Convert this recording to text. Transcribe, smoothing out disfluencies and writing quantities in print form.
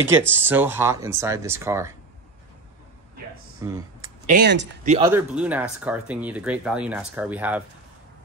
It gets so hot inside this car. Yes. And the other blue NASCAR thingy, the Great Value NASCAR we have,